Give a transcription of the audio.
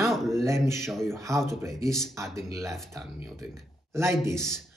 Now let me show you how to play this adding left hand muting. Like this.